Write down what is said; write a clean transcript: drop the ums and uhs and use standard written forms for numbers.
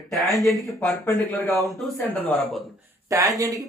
Tangent కి perpendicular గా ఉంటూ సెంటర్ ద్వారా పోతుంది. టాంజెంట్ కి.